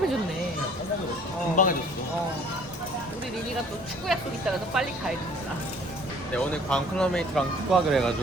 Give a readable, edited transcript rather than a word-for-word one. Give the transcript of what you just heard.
해줬네. 금방 해줬어. 우리 리니가 또 축구 약속 있다 그래서 빨리 가야 됩니다. 네, 오늘 괌 클럽메이트랑 축구하기로 해가지고.